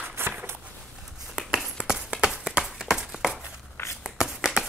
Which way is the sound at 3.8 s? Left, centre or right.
Left.